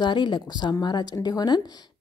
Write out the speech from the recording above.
ዛሬ ለቁርስ አማራጭ እንዲሆነን።